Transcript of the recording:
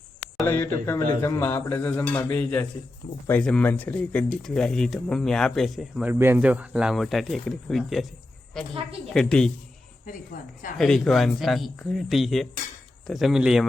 હાલો YouTube family, જમવા. આપણે તો જમવા બેસી જાય છે. પપ્પાએ જમવાનું શરૂ કરી દીધું. હજી તો મમ્મી આપે છે. અમારી બેન જો લા મોટા ટેકરી સુઈ ગયા છે. કઢી, હરીખવાનું શાક, કઢી છે. તો જમી લઈએ.